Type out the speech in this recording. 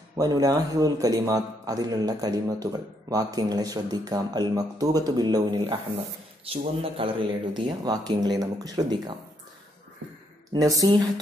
വനുലാഹിദുൽ കലിമാത്ത്, അതിലുള്ള കലിമത്തുകൾ, വാക്യങ്ങളെ ശ്രദ്ധിക്കാം. അൽ മക്തൂബത്തു ബില്ലൗനിൽ അഹ്മർ, ചുവന്ന കളറിൽ എഴുതിയ വാക്യങ്ങളെ നമുക്ക് ശ്രദ്ധിക്കാം. നസീഹത്തു.